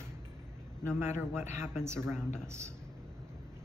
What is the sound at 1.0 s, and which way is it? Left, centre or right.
Speech, centre.